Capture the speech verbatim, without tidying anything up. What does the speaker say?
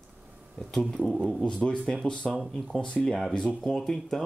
É tudo, os dois tempos são inconciliáveis. O conto, então,